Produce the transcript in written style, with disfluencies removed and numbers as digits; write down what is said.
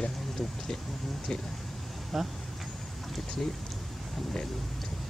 YouTube ធ្លាក់ធ្លាក់ ហ៎ វាធ្លាក់ update.